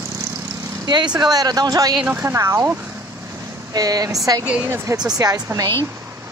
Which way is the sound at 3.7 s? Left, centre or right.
Right.